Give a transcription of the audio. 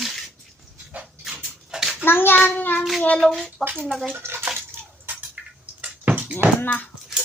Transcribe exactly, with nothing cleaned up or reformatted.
Nang yan, yan, yellow, pakilagay. Yan na.